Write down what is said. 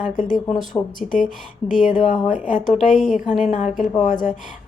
নারকেল দিয়ে কোনো সবজিতে দিয়ে দেওয়া হয়, এতটাই এখানে নারকেল পাওয়া যায়।